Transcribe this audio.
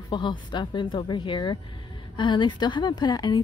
Fall stuff is over here. They still haven't put out any.